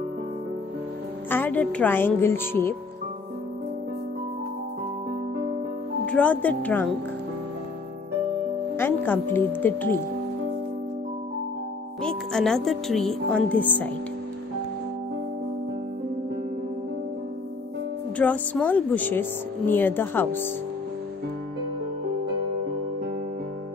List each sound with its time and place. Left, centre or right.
1.3 s a woman's voice: centre
6.1 s speech: centre
8.7 s a woman's voice: centre
12.0 s speech: centre
18.1 s a woman's voice: centre